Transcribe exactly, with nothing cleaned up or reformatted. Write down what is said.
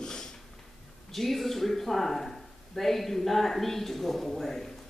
Jesus replied, "They do not need to go away.